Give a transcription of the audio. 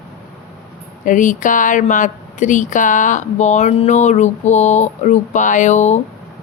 ঋকার মাতৃকা বর্ণ রূপায়।